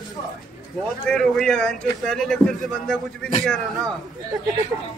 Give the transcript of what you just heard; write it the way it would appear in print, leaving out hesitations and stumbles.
बहुत देर हो गई है बेंच, पहले लेक्चर से बंदा कुछ भी नहीं कह रहा ना।